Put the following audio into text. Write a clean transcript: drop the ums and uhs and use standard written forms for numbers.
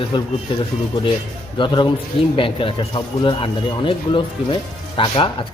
Self help group থেকে শুরু করে যত রকম স্কিম ব্যাংকের আছে সবগুলোর আন্ডারে অনেকগুলো স্কিমে টাকা আজকে।